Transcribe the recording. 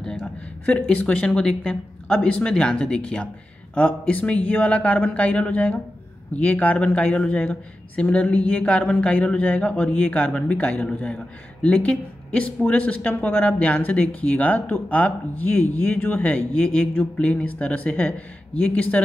जाएगा। फिर इस क्वेश्चन को देखते हैं। अब इसमें ध्यान से देखिए आप, इसमें ये वाला कार्बन काइरल हो जाएगा, ये कार्बन काइरल हो जाएगा, सिमिलरली ये कार्बन काइरल हो जाएगा और ये कार्बन भी काइरल हो जाएगा। लेकिन इस पूरे सिस्टम को अगर आप ध्यान से देखिएगा तो आप ये जो है, ये एक जो प्लेन इस तरह से है, ये किस तरह